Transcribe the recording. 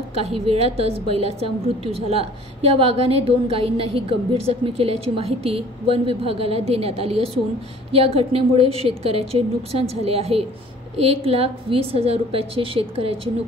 काही वेळातच बैलाचा मृत्यू झाला. या वाघाने दोन गायींनाही गंभीर जखमी केल्याची माहिती वन विभागाला देण्यात आली असून या घटनेमुळे शेतकऱ्याचे नुकसान झाले आहे. 1,20,000 रुपयाचे शेतकऱ्याचे नुकसान.